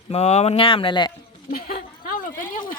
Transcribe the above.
บ่ มันงามเลยแหละ เฮาหลุดเป็นยัง